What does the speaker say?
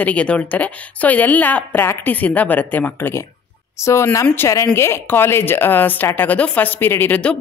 ಸರಿಗೆ ಎದ್ದೊಳ್ತಾರೆ. ಸೊ ಇದೆಲ್ಲ ಪ್ರಾಕ್ಟೀಸಿಂದ ಬರುತ್ತೆ ಮಕ್ಕಳಿಗೆ. ಸೊ ನಮ್ಮ ಚರಣ್ಗೆ ಕಾಲೇಜ್ ಸ್ಟಾರ್ಟ್ ಆಗೋದು, ಫಸ್ಟ್ ಪೀರಿಯಡ್ ಇರೋದು.